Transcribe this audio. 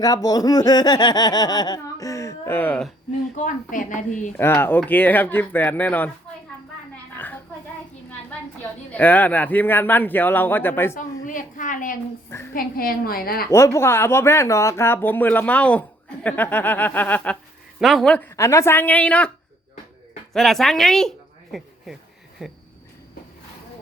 ครับผม น้องเอ้ย เออ หนึ่งก้อน8 นาที โอเคครับคลิปแสนแน่นอน ถ้าค่อยทำบ้านในอนาคตค่อยจะให้ทีมงานบ้านเขียวนี่แหละ เออน่ะทีมงานบ้านเขียวเราก็จะไป ต้องเรียกค่าแรงแพงๆหน่อยแล้วล่ะ โอ้ยพวกเขาเอาบ่แพงดอกครับ ผมมือละเมา เนาะหัวอันเนาะสร้างไงเนาะสระสร้างไง